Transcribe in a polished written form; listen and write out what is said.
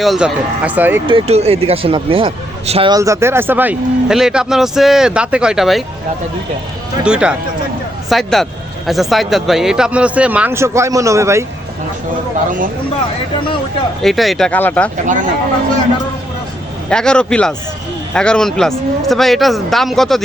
সায়ল জাতের। আচ্ছা, একটু একটু এইদিকে আসেন আপনি। হ্যাঁ, সায়ল জাতের। আচ্ছা ভাই, তাহলে এটা আপনার হচ্ছে দাঁতে কয়টা ভাই? দাঁতে দুইটা। দুইটা, চার দাঁত। আচ্ছা, চার দাঁত ভাই। এটা আপনার হচ্ছে মাংস কয় মন হবে ভাই? মাংস 12 মণ। এটা কালাটা 11 প্লাস, 11 মন প্লাস। আচ্ছা ভাই, এটা দাম কত?